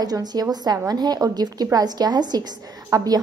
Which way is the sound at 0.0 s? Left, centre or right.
Right.